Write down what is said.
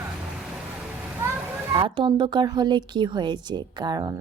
রাত অন্ধকার হলে কি হয়েছে, কারণ।